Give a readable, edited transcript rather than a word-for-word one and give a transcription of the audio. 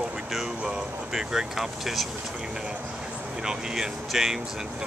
What we do, it'll be a great competition between he and James and